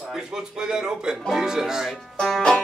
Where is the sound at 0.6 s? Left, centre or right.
Centre.